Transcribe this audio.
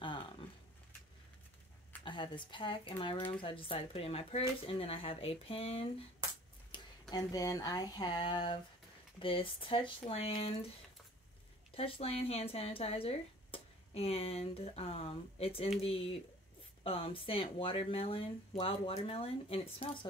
I have this pack in my room, so I decided to put it in my purse. And then I have a pen. And then I have this Touchland hand sanitizer. And it's in the scent watermelon, wild watermelon. And it smells so